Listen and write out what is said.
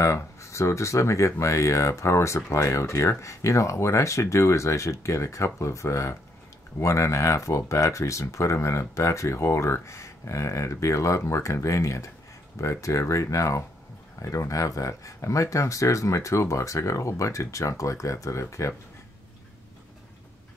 So just let me get my power supply out here. You know, what I should do is I should get a couple of 1.5 volt batteries and put them in a battery holder, and it'd be a lot more convenient. But right now, I don't have that. I might downstairs in my toolbox. I got a whole bunch of junk like that that I've kept.